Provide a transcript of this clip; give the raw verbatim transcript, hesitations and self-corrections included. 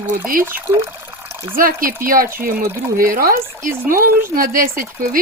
Водичку, закип'ячуємо другий раз і знову ж на десять хвилин.